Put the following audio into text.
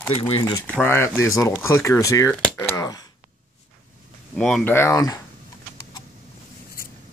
I think we can just pry up these little clickers here. Ugh. One down.